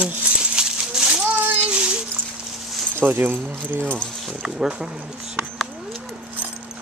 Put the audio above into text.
So I do Mario. So I do work on it. Let's see.